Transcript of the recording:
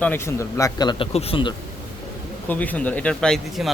অনেক সুন্দর, ব্ল্যাক কালারটা খুব সুন্দর, খুবই সুন্দর। এটার প্রাইস দিচ্ছি।